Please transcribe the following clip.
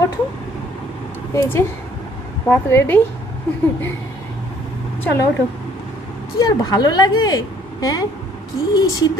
ওঠো, এই যে ভাত রেডি, চলো ওঠো। কি আর ভালো লাগে, হ্যাঁ, কি শীত।